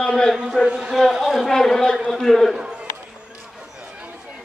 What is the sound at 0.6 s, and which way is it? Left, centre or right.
Speech, centre.